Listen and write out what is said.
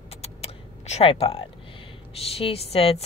tripod. She said